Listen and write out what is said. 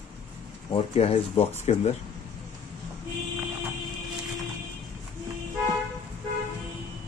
और क्या है इस बॉक्स के अंदर?